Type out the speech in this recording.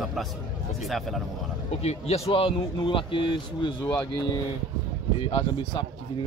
Nan plas yo. Se sa y ap fè la nan moman la. Ok, yè swa nou remake sou rezo a genyen ajan BSAP ki vin.